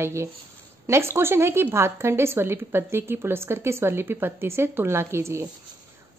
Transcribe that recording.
Next question है कि भातखंडे स्वरलिपि पत्ती की पुलस्कर के स्वरलिपि पत्ती से तुलना कीजिए।